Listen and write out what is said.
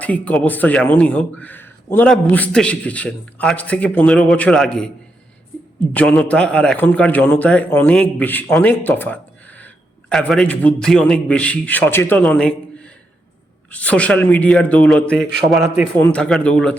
আর্থিক অবস্থা যেমনই হোক, ওনারা বুঝতে শিখেছেন। আজ থেকে 15 বছর আগে জনতা আর এখনকার জনতায় অনেক বেশি, অনেক তফাৎ। অ্যাভারেজ বুদ্ধি অনেক বেশি, সচেতন অনেক, সোশ্যাল মিডিয়ার দৌলতে, সবার হাতে ফোন থাকার দৌলতে।